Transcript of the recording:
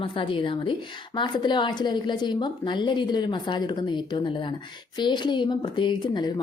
Massage ചെയ്താൽ മതി. മാസത്തിലോ ആഴ്ചയിലോ ഒരിക്കലോ ചെയ്യുമ്പം നല്ല രീതിയിലൊരു മസാജ് കൊടുക്കുന്നത് ഏറ്റവും നല്ലതാണ്. ഫേഷ്യൽ ചെയ്യുമ്പം പ്രത്യേകിച്ചും നല്ലൊരു.